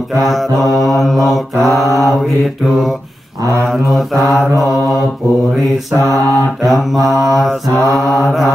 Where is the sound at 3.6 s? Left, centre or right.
Centre.